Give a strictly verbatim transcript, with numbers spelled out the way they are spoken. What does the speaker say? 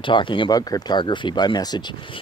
Talking about cryptography by message.